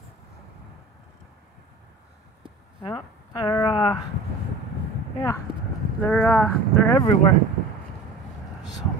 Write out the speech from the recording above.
Yeah, they're everywhere. So.